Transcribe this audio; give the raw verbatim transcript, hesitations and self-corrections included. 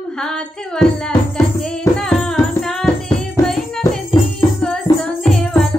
हाथ वाला कंगना ना दे ननदी वो सोने वाला।